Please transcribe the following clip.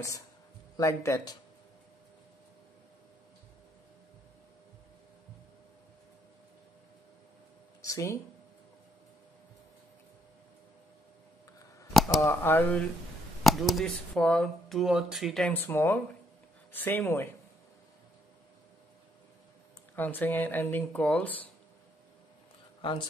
Like that. See, I will do this for 2 or 3 times more, same way. Answering and ending calls, answer.